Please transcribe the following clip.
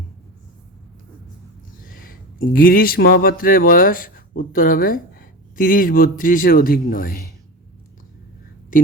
গিরিশ মহাপাত্রের বয়স, উত্তর হবে 30-32-এর অধিক নয়। 3।